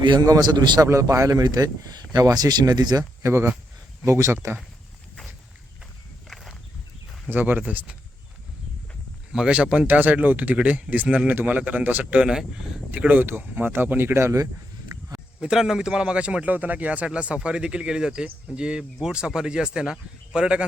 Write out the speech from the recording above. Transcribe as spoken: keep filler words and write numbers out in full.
विहंगम असं दृश्य आपल्याला पाहायला मिळतं आहे या वाशिष्ठी नदीचं. हे बघा, बघू शकता, जबरदस्त. मगाशी आपण त्या साईडला होतो, तिकडे दिसणार नाही तुम्हाला कारण तसं टर्न आहे, तिकडे होतो. मग आता आपण इकडे आलो आहे. मित्रांनो, मी तुम्हाला मगाशी म्हटलं होतं ना की या साईडला सफारी देखील केली जाते, म्हणजे बोट सफारी जी असते ना पर्यटकां.